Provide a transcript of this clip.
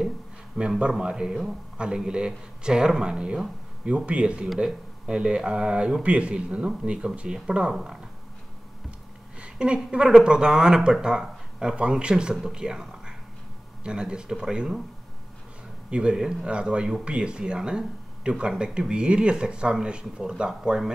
മെമ്പർമാരെയോ അല്ലെങ്കിൽ ചെയർമാനെയോ UPSCയിൽ നിന്നും നീക്കം ചെയ്യപ്പെടാവുന്നതാണ്. ഇനി ഇവരുടെ പ്രധാനപ്പെട്ട ഫങ്ഷൻസ് എന്തൊക്കെയാണെന്നാണ് ഞാൻ ജസ്റ്റ് പറയുന്നു. ഇവർ അഥവാ UPSC ആണ് to conduct various examination for the appointment.